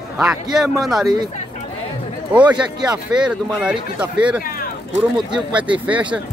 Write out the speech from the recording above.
Aqui é Manari. Hoje aqui é a feira do Manari, quinta-feira. Por um motivo que vai ter festa.